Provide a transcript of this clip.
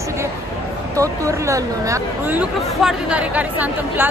De tot urlă lumea. Un lucru foarte tare care s-a întâmplat.